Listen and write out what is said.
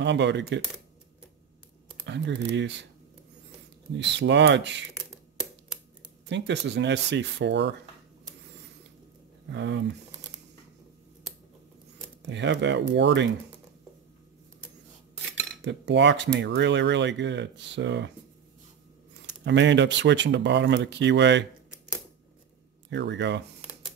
Combo to get under these. These Schlage, I think this is an SC4. They have that warding that blocks me really, really good. So I may end up switching to bottom of the keyway. Here we go.